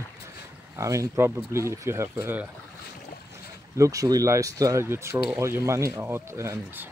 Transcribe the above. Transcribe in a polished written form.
I mean, probably if you have a luxury lifestyle, you throw all your money out and